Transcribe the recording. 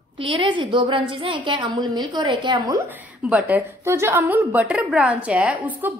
Clear है जी? दो branches हैं, एक है अमूल मिल्क और एक है अमूल बटर। तो जो अमूल बटर ब्रांच है उसको